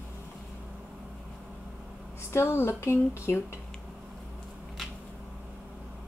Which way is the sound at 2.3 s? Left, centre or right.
Left.